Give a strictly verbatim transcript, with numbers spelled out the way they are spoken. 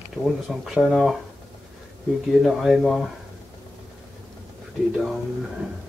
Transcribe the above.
Da unten ist noch ein kleiner Hygieneeimer für die Damen.